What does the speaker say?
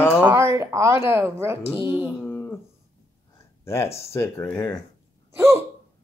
Card auto rookie. Ooh. That's sick right here.